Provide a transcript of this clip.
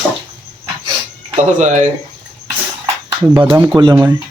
तसंच आहे. बदाम कोलम आहे.